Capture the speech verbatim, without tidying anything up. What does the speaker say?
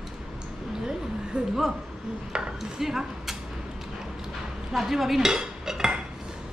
দিব। বেছি খা, ৰাতি পাবি না।